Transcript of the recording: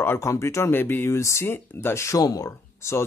Or computer, maybe you will see the show more. So